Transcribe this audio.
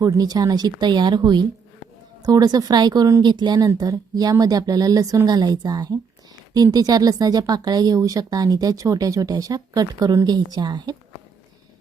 फोडणी छान अशी तयार होईल. थोडंसं फ्राय करून घेतल्यानंतर यामध्ये आपल्याला लसूण घालायचं आहे. 3 ते 4 लसणाच्या पाकळ्या घेऊ शकता आणि त्या छोट्या छोट्या अशा कट करून घ्यायच्या आहेत.